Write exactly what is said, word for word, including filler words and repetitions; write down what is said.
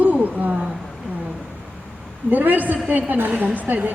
ಆ, ಆ, ನೆರವೇರಿಸುತ್ತೆ ಅಂತ ನನಗೆ ಅನಿಸ್ತಾ ಇದೆ.